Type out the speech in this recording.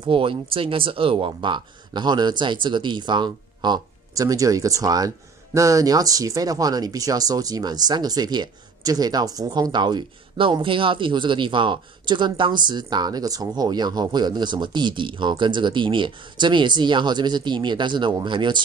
破，这应该是二王吧。然后呢，在这个地方，这边就有一个船。那你要起飞的话呢，你必须要收集满3个碎片，就可以到浮空岛屿。那我们可以看到地图这个地方哦，就跟当时打那个虫后一样哈，会有那个什么地底哈，跟这个地面，这边也是一样哈，这边是地面，但是呢，我们还没有起。